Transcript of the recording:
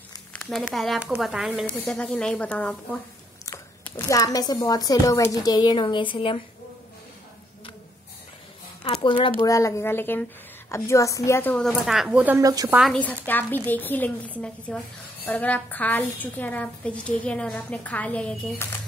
मैंने पहले आपको बताया, मैंने सोचा था कि नहीं बताऊँ आपको, क्योंकि आप में से बहुत से लोग वेजिटेरियन होंगे, इसलिए आपको थोड़ा बुरा लगेगा। लेकिन अब जो असलियत है वो तो हम लोग छुपा नहीं सकते, आप भी देख ही लेंगे किसी ना किसी वक्त। और अगर आप खा चुके हैं, आप वेजिटेरियन और आपने खा लिया ये केक,